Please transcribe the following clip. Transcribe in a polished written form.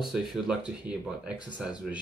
Also, if you'd like to hear about exercise regime,